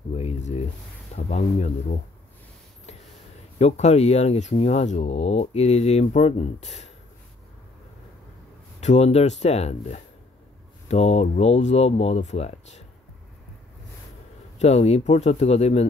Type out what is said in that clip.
Ways, 다방면으로. 역할을 이해하는 게 중요하죠. It is important to understand the roles of mudflats. 자, 그럼 important가 되면.